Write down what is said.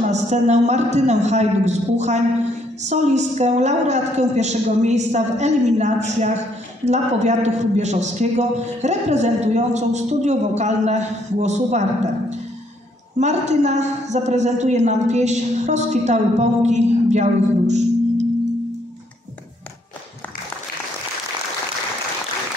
Na scenę Martynę Hajduk z Uchań, solistkę, laureatkę pierwszego miejsca w eliminacjach dla powiatu hrubieszowskiego, reprezentującą studio wokalne Głosu Warte. Martyna zaprezentuje nam pieśń Rozkwitały pąki białych róż.